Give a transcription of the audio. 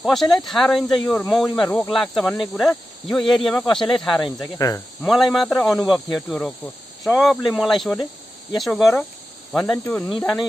कसैलाई थाहा रहन्छ यो मौरीमा रोग लाग्छ भन्ने कुरा यो एरियामा कसैलाई थाहा रहन्छ क्या। मलाई मात्र अनुभव थियो त्यो रोगको। सबले मलाई सोधे यसो गर भन्दा नि त्यो निदानै।